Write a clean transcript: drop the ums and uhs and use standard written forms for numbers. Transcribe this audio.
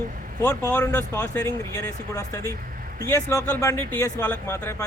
Four power windows, power steering, rear AC కూడా వస్తుంది. TS local బండి, టీఎస్ వాళ్ళకి మాత్రమే.